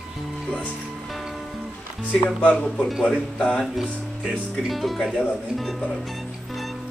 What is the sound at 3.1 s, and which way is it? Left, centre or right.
Speech, centre.